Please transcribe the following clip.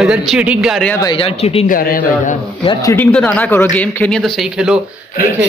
इधर चीटिंग कर रहे हैं भाईजान, चीटिंग कर रहे हैं भाईजान। यार चीटिंग तो ना ना करो, गेम खेलनी है तो सही खेलो, नहीं।